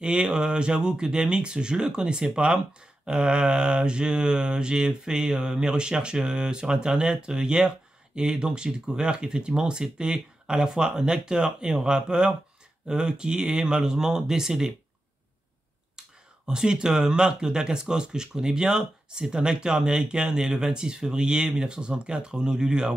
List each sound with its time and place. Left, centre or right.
0.0 s mantra: centre
12.8 s speech: centre
16.0 s speech: centre
20.1 s mantra: centre